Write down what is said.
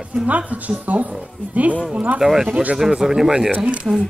17 часов. Здесь у нас давай, благодарю за внимание.